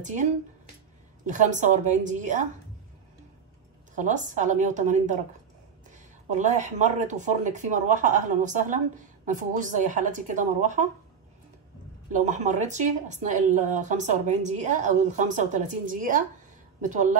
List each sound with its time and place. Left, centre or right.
0.0 s speech: right
3.9 s speech: right
12.1 s speech: right